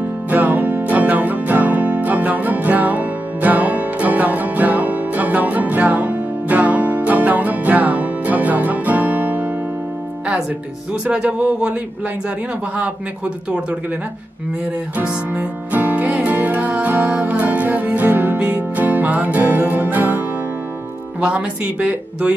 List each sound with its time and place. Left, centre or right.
0.3 s music: centre
11.1 s speech: centre
15.0 s music: centre
21.2 s speech: centre